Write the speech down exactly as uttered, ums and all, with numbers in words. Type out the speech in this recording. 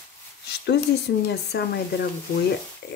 Что здесь у меня самое дорогое?